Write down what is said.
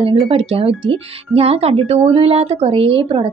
സാധനങ്ങൾ പഠിക്കാൻ പറ്റി. ഞാൻ കണ്ടിട്ട് പോലും ഇല്ലാത്ത കുറേ.